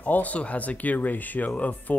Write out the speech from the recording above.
Also has a gear ratio of 4.